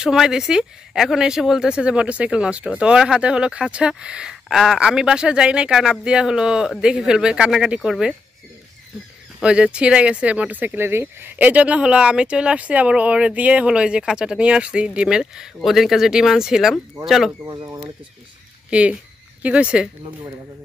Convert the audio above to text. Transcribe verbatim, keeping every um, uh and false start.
সময় দিছি, এখন এসে বলতেছে যে মোটরসাইকেল নষ্ট। তো ওর হাতে হলো খাঁচা। আমি বাসায় যাই নাই, কারণ আবদিয়া হলো দেখে ফেলবে, কান্নাকাটি করবে। ওই যে ছিঁড়ে গেছে মোটরসাইকেলেরই, এই জন্য হলো আমি চলে আসছি। আবার ওর দিয়ে হলো এই যে খাঁচাটা নিয়ে আসছি ডিমের, ওদিনকে যে ডিম আনছিলাম। চলো, কি কি কইছে?